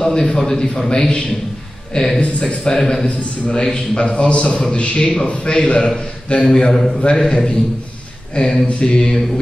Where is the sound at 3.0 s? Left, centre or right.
Left.